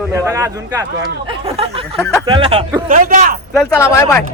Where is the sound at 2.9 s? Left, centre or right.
Right.